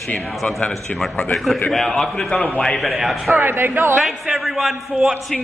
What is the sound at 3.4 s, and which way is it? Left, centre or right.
Speech, right.